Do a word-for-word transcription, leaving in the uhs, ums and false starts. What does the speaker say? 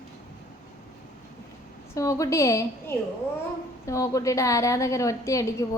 സുമക്കുട്ടിയേ, സുമക്കുട്ടിയുടെ ആരാധകർ ഒറ്റയടിക്ക്.